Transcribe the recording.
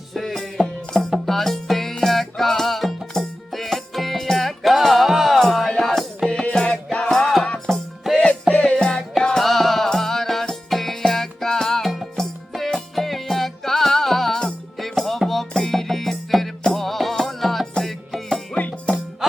আসতে একা যেতে একা, আসতে একা যেতে একা, আর আসতে একা যেতে একা, এ ভব পীড়িতের ফল আছে কি?